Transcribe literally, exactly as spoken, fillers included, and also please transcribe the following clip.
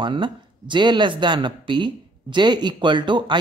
One, j less than p, j equal to I.